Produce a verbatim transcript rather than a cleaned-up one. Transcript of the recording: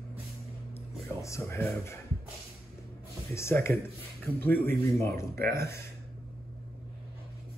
We also have a second completely remodeled bath.